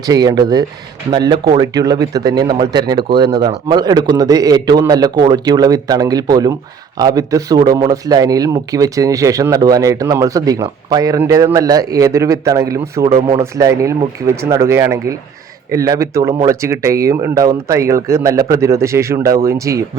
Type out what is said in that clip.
ചെയ്യേണ്ടത് നല്ല ക്വാളിറ്റിയുള്ള വിത്ത് തന്നെ നമ്മൾ തിരഞ്ഞെടുക്കുക എന്നതാണ്. നമ്മൾ എടുക്കുന്നത് ഏറ്റവും നല്ല ക്വാളിറ്റിയുള്ള വിത്താണെങ്കിൽ പോലും ആ വിത്ത് സൂഡോമോണസ് ലൈനിൽ മുക്കി വെച്ചതിന് ശേഷം നടുവാനായിട്ട് നമ്മൾ ശ്രദ്ധിക്കണം. പയറിന്റേതെന്നല്ല, ഏതൊരു വിത്താണെങ്കിലും സൂഡോമോണസ് ലൈനിൽ മുക്കി വെച്ച് നടുകയാണെങ്കിൽ എല്ലാ വിത്തുകളും മുളച്ച് കിട്ടുകയും ഉണ്ടാകുന്ന തൈകൾക്ക് നല്ല പ്രതിരോധ ശേഷി ഉണ്ടാവുകയും ചെയ്യും.